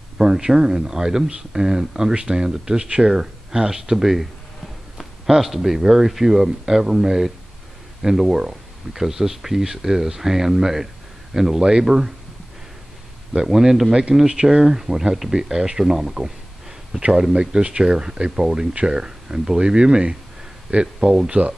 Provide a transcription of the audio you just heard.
furniture and items and understand that this chair has to be very few of them ever made in the world, because this piece is handmade, and the labor that went into making this chair would have to be astronomical to try to make this chair a folding chair. And believe you me, it folds up.